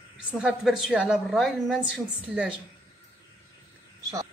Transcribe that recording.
Rsnx ar tbrrd cwiya ɛla brra, ilmma nskcm-tt s tllaja.